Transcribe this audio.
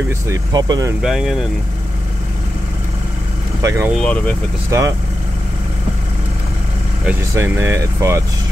Previously popping and banging and taking a lot of effort to start. As you've seen there, it fired.